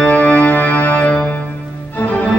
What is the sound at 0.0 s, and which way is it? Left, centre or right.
Organ, left.